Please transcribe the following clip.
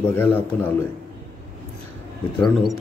बघायला आपण आलो आहे. मित्रांनो.